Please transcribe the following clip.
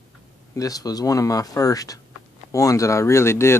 This was one of my first ones that I really did